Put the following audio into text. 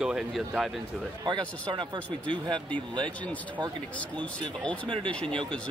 Go ahead and dive into it. All right, guys, so starting out first, we do have the Legends Target exclusive Ultimate Edition Yokozuna.